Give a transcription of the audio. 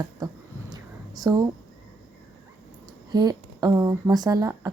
लागतं. सो हे मसाला.